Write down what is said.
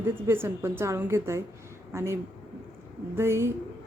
बेसन पण चाळून घेत आहे आणि दही.